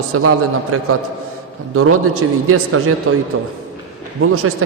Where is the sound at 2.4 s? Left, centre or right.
Right.